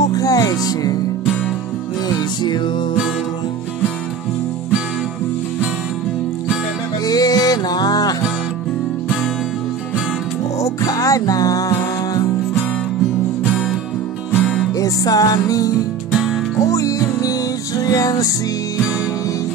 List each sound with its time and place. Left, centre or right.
0.0 s music: left
7.1 s music: left
10.6 s music: left
14.7 s music: left
16.1 s music: centre
16.5 s music: left